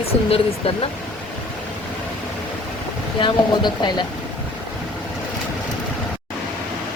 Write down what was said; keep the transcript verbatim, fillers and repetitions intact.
सुंदर दिसतात ना. या मग मोदक खायला.